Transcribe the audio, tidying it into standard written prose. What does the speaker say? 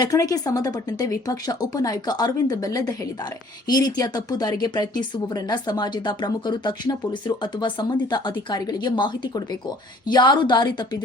ಪ್ರಕರಣಕ್ಕೆ ಸಂಬಂಧಪಟ್ಟಂತೆ ವಿಪಕ್ಷ ಉಪನಾಯಕ ಅರವಿಂದ್ ಬೆಲ್ಲದ್ ಹೇಳಿದ್ದಾರೆ. ಈ ರೀತಿಯ ತಪ್ಪು ದಾರಿಗೆ ಪ್ರಯತ್ನಿಸುವವರನ್ನ ಸಮಾಜದ ಪ್ರಮುಖರು ತಕ್ಷಣ ಪೊಲೀಸರು ಅಥವಾ ಸಂಬಂಧಿತ ಅಧಿಕಾರಿಗಳಿಗೆ ಮಾಹಿತಿ ಕೊಡಬೇಕು. ಯಾರು ದಾರಿ ತಪ್ಪಿದ್ರೆ.